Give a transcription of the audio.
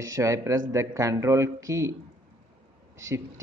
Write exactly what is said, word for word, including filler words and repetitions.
So I press the control key, shift.